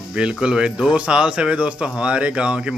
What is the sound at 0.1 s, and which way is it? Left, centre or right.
Speech, centre.